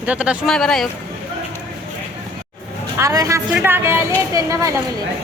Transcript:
যতটা সময় বেড়াই হোক। আর 5 মিনিট আগে আইলে ট্রেনটা পাইলাম।